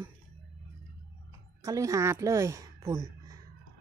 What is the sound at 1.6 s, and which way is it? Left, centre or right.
Speech, centre.